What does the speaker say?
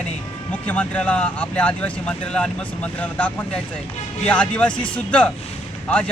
मुख्यमंत्र्याला, आपल्या आदिवासी मंत्र्याला आणि महसूल मंत्र्याला दाखवून द्यायचं आहे की आदिवासी सुद्धा आज.